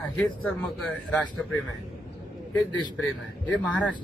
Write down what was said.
हेच तर मग राष्ट्रप्रेम आहे, हेच देशप्रेम आहे, हे महाराष्ट्र.